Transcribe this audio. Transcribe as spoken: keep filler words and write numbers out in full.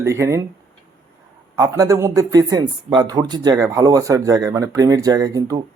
লিখে নিন। আপনাদের মধ্যে পেশেন্স বা ধৈর্যের জায়গায়, ভালোবাসার জায়গায়, মানে প্রেমের জায়গায় কিন্তু।